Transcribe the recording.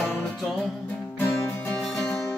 Le temps.